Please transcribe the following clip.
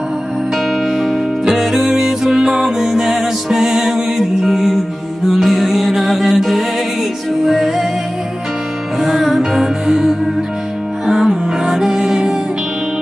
Better is a moment that I spend with you than a million other days away. I'm running, I'm running.